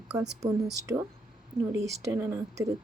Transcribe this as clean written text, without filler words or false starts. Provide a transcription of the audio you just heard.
1/4 ಸ್ಪೂನಷ್ಟು. ನೋಡಿ, ಇಷ್ಟೇ ನಾನು ಹಾಕ್ತಿರೋದು.